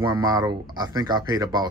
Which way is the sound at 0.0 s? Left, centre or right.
Centre.